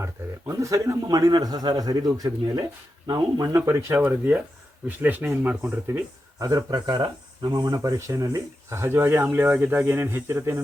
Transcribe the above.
ಮಾಡ್ತೇವೆ. ಒಂದು ಸರಿ ನಮ್ಮ ಮಣ್ಣಿನ ರಸಸಾರ ಸರಿದೂಗಿಸಿದ ಮೇಲೆ ನಾವು ಮಣ್ಣು ಪರೀಕ್ಷಾ ವರದಿಯ ವಿಶ್ಲೇಷಣೆ ಏನು ಮಾಡ್ಕೊಂಡಿರ್ತೀವಿ, ಅದರ ಪ್ರಕಾರ ನಮ್ಮ ಮಣ್ಣು ಪರೀಕ್ಷೆಯಲ್ಲಿ ಸಹಜವಾಗಿ ಆಮ್ಲೀಯವಾಗಿದ್ದಾಗ ಏನೇನು ಹೆಚ್ಚಿರುತ್ತೆ, ಏನೇನು.